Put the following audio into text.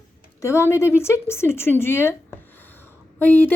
Devam edebilecek misin üçüncüye? Ay.